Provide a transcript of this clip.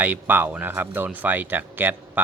เป่านะครับ โดนไฟจากแก๊สเป่า